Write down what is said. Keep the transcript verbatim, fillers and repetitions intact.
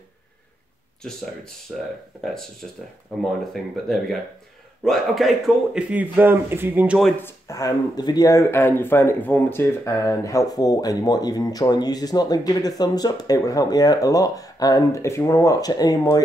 Just so it's, uh, that's just a, a minor thing, but there we go. Right, okay, cool. If you've um, if you've enjoyed um, the video and you found it informative and helpful, and you might even try and use this knot, then give it a thumbs up. It will help me out a lot. And if you wanna watch any of my